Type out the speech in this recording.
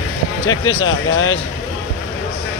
Check this out, guys.